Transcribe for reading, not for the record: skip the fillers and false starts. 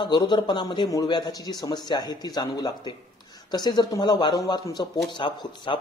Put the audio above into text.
गरोदरपणामध्ये मूळव्याधाची जी समस्या आहे ती जाणवू लागते. तसेच जर तुम्हाला वारंवार तुमचं पोट साफ